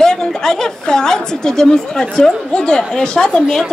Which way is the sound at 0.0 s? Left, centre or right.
Centre.